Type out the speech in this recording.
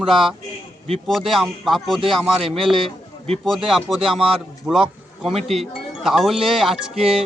আমরা বিপদে আপদে আমার এমএলএ, বিপদে আপদে আমার ব্লক কমিটি, তাহলে আজকে।